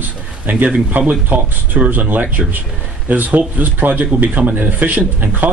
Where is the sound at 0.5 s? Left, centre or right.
Right.